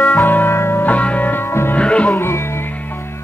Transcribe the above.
You never look.